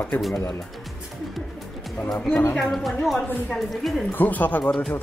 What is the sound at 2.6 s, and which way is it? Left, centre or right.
A woman's voice, centre.